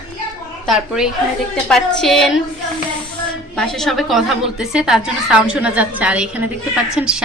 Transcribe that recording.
তারপরে এখানে দেখতে পাচ্ছেন পাশে সবাই কথা বলতেছে, তার জন্য সাউন্ড শোনা যাচ্ছে। আর এখানে দেখতে পাচ্ছেন।